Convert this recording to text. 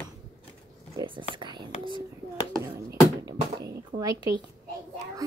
There's a sky in the center. Like me.